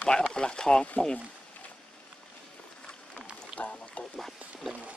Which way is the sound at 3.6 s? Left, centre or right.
Left.